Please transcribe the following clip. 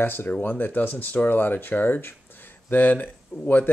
One that doesn't store a lot of charge, then what